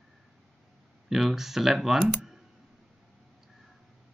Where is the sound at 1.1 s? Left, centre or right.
Centre.